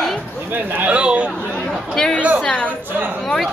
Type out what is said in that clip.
There's more.